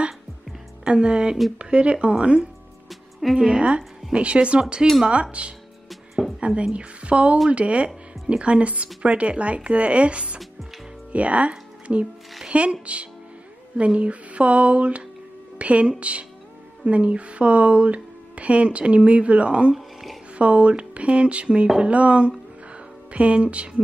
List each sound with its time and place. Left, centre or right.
0.8 s speech: right
2.9 s music: centre
3.3 s a woman's voice: centre
4.1 s speech: right
19.7 s a sound: centre
20.3 s speech: right
22.7 s music: right